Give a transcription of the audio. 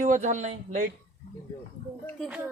दिवस झालं नाही लाईट?